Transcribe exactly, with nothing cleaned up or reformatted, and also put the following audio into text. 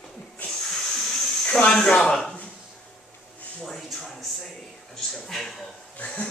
Crime drama. What are you trying to say? I just got a phone call.